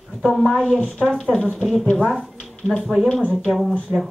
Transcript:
Хто має щастя зустріти вас на своєму життєвому шляху.